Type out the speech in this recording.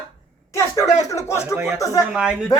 ক্যাশটা উঠে কষ্ট করতেছে।